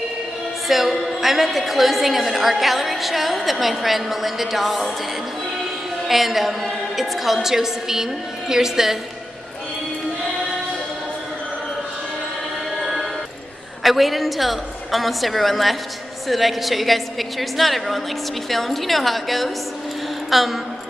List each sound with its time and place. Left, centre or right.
0.7 s a woman's voice: centre
6.0 s a woman's voice: centre
13.8 s a woman's voice: centre
20.2 s a sound: centre